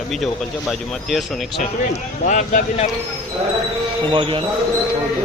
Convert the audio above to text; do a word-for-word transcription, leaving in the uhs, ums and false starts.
બીજો વકલ છે બાજુમાં તેરસો ને એકસઠ રૂપિયા. શું ભાવ છે આનો?